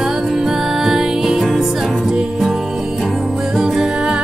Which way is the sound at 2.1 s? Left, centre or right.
Right.